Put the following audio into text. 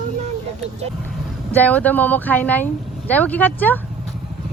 যাই তো মোমো খাই নাই। যাইবো কি খাচ্ছ?